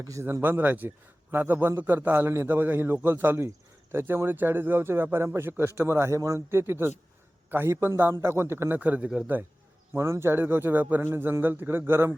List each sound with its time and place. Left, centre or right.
0.0 s speech: right
0.4 s a man's voice: right
8.8 s a man's voice: centre
9.9 s a man's voice: right